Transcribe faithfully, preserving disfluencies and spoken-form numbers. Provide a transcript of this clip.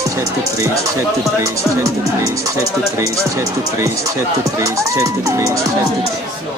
Sette tre sette tre sette tre sette tre sette tre sette tre sette tre sette.